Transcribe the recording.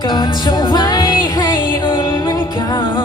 กอดเธอไว้ให้อุ่นเหมือนเก่า